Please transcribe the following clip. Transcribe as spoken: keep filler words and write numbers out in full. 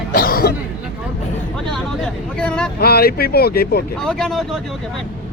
ஆ, இப்போ இப்போ ஓகே, இப்போ okay. Okay okay okay okay fine.